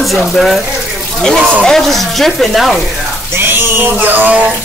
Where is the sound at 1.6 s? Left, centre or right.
Centre.